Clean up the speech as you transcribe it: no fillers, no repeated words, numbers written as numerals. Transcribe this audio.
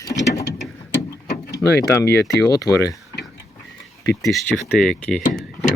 Ну і там є ті отвори під ті штифти, які я